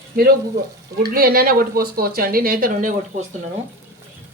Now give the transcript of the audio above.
మీరు గుడ్లు ఎన్నైనా కొట్టి పోసుకోవచ్చు అండి. నేనైతే రెండే కొట్టి పోస్తున్నాను.